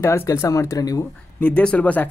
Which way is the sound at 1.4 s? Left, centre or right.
Centre.